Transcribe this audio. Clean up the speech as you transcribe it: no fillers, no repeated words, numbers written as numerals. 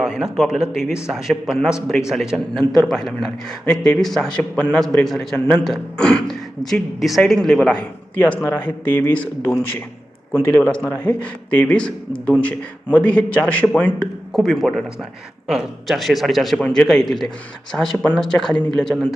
आहे ना, तो आपल्याला 23,650 ब्रेक झाल्याच्या नंतर पाहायला मिळणार आहे. आणि 23,650 ब्रेक झाल्याच्या नंतर जी डिसायडिंग लेवल आहे ती असणार आहे 23,200. कोणती लेवल असणार आहे? 23,200. मध्ये हे 400 पॉईंट खूप इम्पॉर्टंट असणार आहे. 400, 450 पॉईंट जे काही येतील ते 650च्या खाली निघाल्याच्या नंतर.